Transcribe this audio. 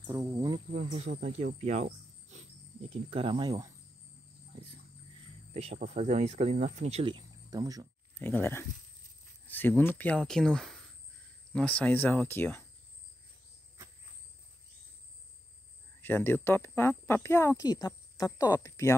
O único que eu vou soltar aqui é o piau e aquele cara maior. Mas deixar pra fazer uma isca ali na frente ali. Tamo junto. Aí, galera. Segundo piau aqui no açaizal aqui, ó. Já deu top pra piau aqui. Tá top. Piau.